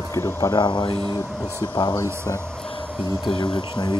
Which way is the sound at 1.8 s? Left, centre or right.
Left.